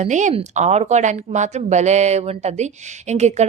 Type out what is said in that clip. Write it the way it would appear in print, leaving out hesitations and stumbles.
ఆడుకోవడానికి మాత్రం భలే ఉంటది. ఇంక ఇక్కడ.